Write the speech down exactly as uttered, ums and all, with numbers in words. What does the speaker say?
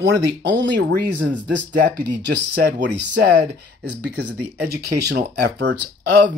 One of the only reasons this deputy just said what he said is because of the educational efforts of